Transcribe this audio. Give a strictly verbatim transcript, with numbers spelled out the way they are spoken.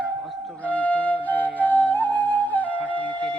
Austagram two যে পাটুলি।